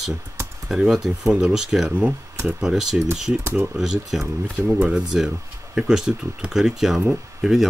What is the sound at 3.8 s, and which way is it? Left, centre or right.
Speech, centre.